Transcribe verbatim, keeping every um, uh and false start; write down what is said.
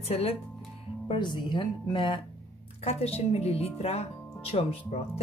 Cilët përzihen me katërqind mililitra qumësht, pra.